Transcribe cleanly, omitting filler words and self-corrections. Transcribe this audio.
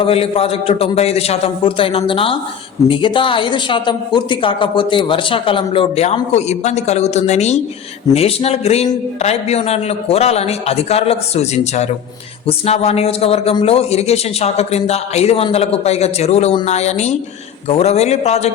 Gouravelli project 95% పూర్తయినందున మిగతా 5% పూర్తి కాకపోతే వర్షాకాలంలో డ్యాంకు ఇబ్బంది కలుగుతుందని నేషనల్ గ్రీన్ ట్రైబ్యునల్ను కోరాలని అధికారులకు సూచించారు. హుస్నాబాద్ నియోజకవర్గంలో ఇరిగేషన్ శాఖ క్రింద 500కు పైగా చెరువులు ఉన్నాయని, గౌరవెల్లి ప్రాజెక్టు